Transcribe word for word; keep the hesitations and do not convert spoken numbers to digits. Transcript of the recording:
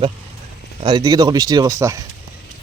আর এদিকে দেখো বৃষ্টির অবস্থা।